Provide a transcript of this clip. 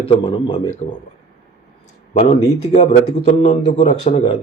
మనం మమేకం అవ్వాలి. మనం నీతిగా బ్రతుకుతున్నందుకు రక్షణ కాదు.